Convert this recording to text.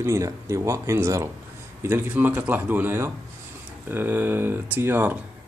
الميناء اللي هو N 0. إذا كيف ما كتلاحظوا هنايا التيار.